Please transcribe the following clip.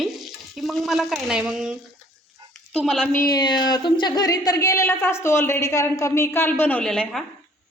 की मग मला काय नाही, मग तुम्हाला मी तुमच्या घरी तर गेलेलाच असतो ऑलरेडी, कारण का मी काल बनवलेला आहे हा.